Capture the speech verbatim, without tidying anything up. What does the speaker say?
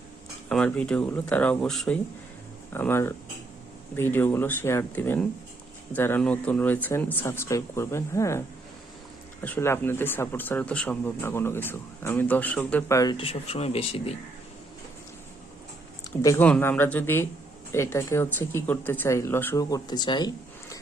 আমার ভিডিওগুলো, তারা অবশ্যই আমার ভিডিওগুলো শেয়ার দিবেন। যারা নতুন রয়েছেন, সাবস্ক্রাইব করবেন। হ্যাঁ, আসলে আপনাদের সাপোর্ট ছাড়া তো সম্ভব না কোনো কিছু। আমি দর্শকদের প্রায়োরিটি সবসময় বেশি দিই। দেখুন, আমরা যদি এটাকে হচ্ছে কি করতে চাই, লসাগু করতে চাই।